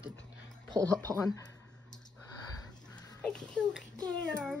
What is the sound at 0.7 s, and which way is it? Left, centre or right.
Speech, centre.